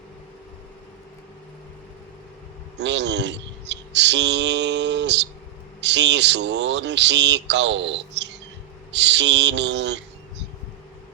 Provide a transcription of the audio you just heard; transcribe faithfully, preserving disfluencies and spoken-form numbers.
เน้น สี่ สี่ศูนย์สี่เก้า สี่หนึ่ง